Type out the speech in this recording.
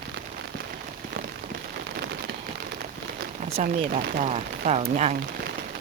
เอาส่ำนี้ล่ะจ้า ฟ้าวย่าง